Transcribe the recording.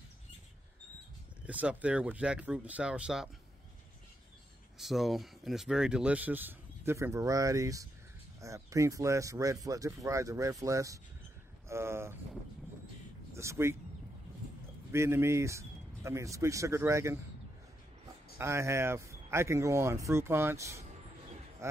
It's up there with jackfruit and soursop. So, and it's very delicious. Different varieties. I have pink flesh, red flesh, different varieties of red flesh. The sweet Vietnamese, I mean sweet sugar dragon. I can go on fruit punch.